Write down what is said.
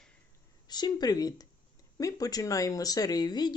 Всім привіт! Ми починаємо серію відео.